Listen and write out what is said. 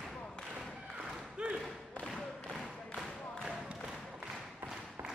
Come on. 3.